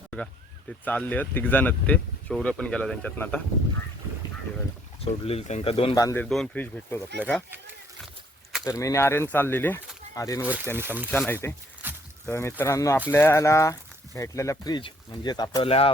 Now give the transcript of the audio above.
बघा, ते चालले आहेत तिघ जण आहेत ते. शौर्य पण गेला त्यांच्यातनं आता. हे बघा, सोडलेली त्यांका दोन बांधले, दोन फ्रीज भेटतो आपल्या का. तर मी आणि आर्यन चाललेले, आर्यनवरती आणि शमशान आहे ते. तर मित्रांनो, आपल्याला भेटलेला फ्रीज म्हणजेच आपल्या.